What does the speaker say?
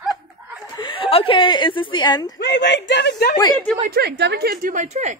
Okay, is this the end? Wait, Devin can't do my trick. Devin can't do my trick.